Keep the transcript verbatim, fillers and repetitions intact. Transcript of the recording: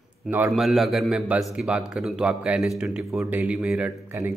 Normal अगर मैं बस की बात करूं तो आपका N H twenty four Delhi Meerut connect.